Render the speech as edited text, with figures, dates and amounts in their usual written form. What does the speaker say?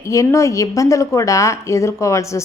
ఎన్నో ఇబ్బందులు కూడా ఎదుర్కోవాల్సి.